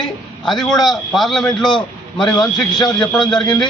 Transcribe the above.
అది కూడా పార్లమెంట్లో మరి వంశీకృష్ణ చెప్పడం జరిగింది.